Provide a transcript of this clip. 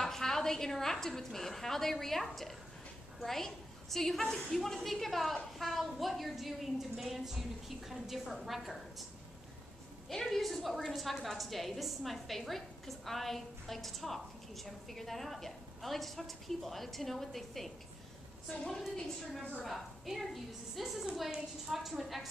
How they interacted with me and how they reacted, right? So you want to think about how what you're doing demands you to keep kind of different records. Interviews is what we're going to talk about today. This is my favorite because I like to talk, in case you haven't figured that out yet. I like to talk to people. I like to know what they think. So one of the things to remember about interviews is this is a way to talk to an expert.